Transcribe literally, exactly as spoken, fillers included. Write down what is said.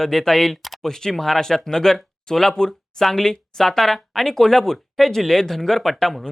देता येईल. पश्चिम महाराष्ट्रात नगर, सोलापूर, सांगली, सातारा आणि कोल्हापूर हे जिल्हे धनगर पट्टा म्हणून.